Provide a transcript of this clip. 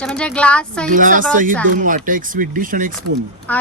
म्हणजे ग्लास सहित सगळंच ग्लास सहित आहे. दोन वाट्या, एक स्वीट डिश आणि एक स्पून.